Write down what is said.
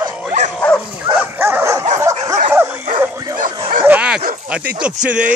Tak, a teď to předej.